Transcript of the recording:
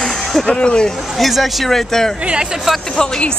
Literally, he's actually right there. I said fuck the police.